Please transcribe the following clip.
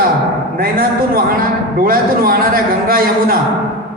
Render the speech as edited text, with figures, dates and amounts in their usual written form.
नयनातून वाहणार, डोळ्यातून वाहणाऱ्या गंगा यमुना.